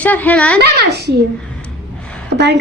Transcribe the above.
Hemen Ben başlayayım. Ben.